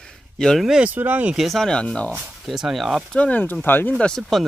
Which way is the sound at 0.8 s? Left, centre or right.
Right.